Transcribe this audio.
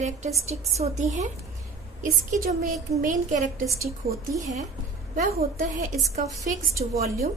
Characteristics होती हैं। इसकी जो एक मेन कैरेक्टरिस्टिक होती है वह होता है इसका फिक्स्ड वॉल्यूम।